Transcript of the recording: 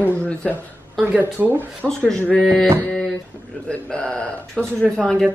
Je vais faire un gâteau. Je pense que je vais... Je sais pas. Je pense que je vais faire un gâteau.